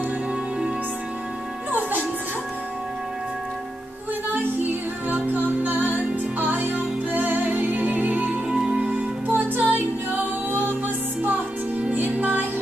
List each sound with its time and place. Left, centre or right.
1.7 s music: right
5.1 s music: right
8.5 s music: centre
9.3 s music: right
11.8 s music: right